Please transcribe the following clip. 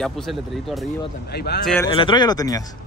Ya puse el letrerito arriba también. Ahí va. Sí, el letrero ya lo tenías.